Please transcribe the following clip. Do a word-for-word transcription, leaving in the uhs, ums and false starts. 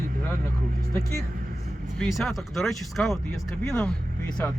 Реально круті. З таких, з п'ятдесят, до речі, скаути є з кабінами п'ятдесят.